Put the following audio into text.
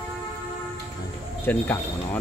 Chân cẳng của nó.